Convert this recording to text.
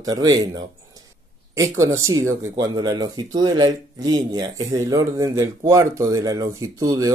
Terreno. Es conocido que cuando la longitud de la línea es del orden del cuarto de la longitud de